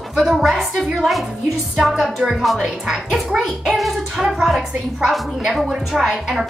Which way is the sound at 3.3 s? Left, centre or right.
Centre.